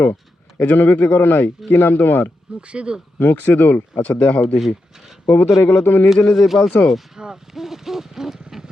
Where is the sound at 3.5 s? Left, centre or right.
Left.